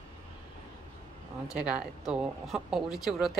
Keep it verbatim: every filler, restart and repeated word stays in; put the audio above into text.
어, 제가 또 우리 집으로.